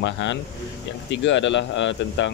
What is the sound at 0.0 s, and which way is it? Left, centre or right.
Speech, left.